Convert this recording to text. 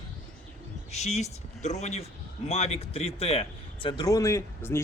6 дронів Mavic 3T. Це дрони з